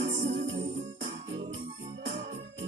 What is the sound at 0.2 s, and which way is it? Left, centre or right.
Music, right.